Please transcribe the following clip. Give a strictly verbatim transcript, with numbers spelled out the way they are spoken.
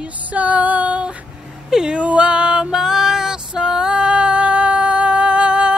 You so, you are my soul.